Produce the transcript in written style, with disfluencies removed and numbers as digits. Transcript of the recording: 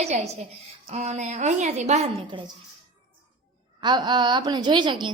જાય છે અને અહીંયાથી બહાર નીકળે છે. આ આપણે જોઈ શકીએ.